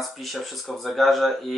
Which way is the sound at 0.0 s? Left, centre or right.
Centre.